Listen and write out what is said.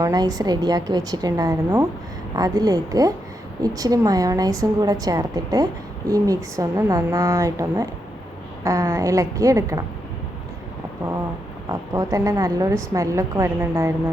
Mayonnaise റെഡിയാക്കി വെച്ചിട്ടുണ്ടായിരുന്നു. അതിലേക്ക് ഇച്ചിരി മയോണൈസും കൂടെ ചേർത്തിട്ട് ഈ മിക്സ് ഒന്ന് നന്നായിട്ടൊന്ന് ഇളക്കിയെടുക്കണം. അപ്പോൾ തന്നെ നല്ലൊരു സ്മെല്ലൊക്കെ വരുന്നുണ്ടായിരുന്നു.